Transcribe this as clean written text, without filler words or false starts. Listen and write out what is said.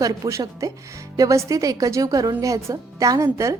करपू शकते. व्यवस्थित एकजीव करून घ्यायचं. त्यानंतर